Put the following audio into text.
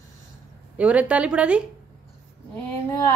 ఎవరు ఎత్తాలి ఇప్పుడు అది? నేను.